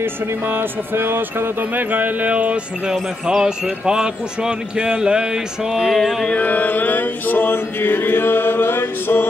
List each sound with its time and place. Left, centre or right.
0.0 s speech: right
2.9 s speech: centre
6.3 s mantra: left